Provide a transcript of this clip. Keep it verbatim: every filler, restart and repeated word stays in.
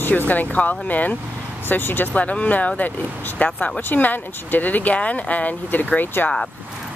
She was gonna call him in, so she just let him know that that's not what she meant, and she did it again, and he did a great job.